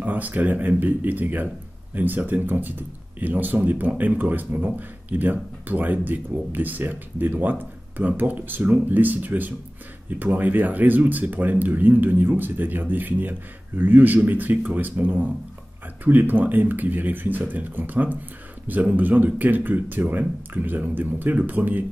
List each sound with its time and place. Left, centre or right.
0.0 s speech: right